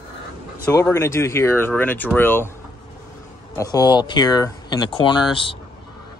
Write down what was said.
So what we're gonna do here is we're gonna drill a hole up here in the corners.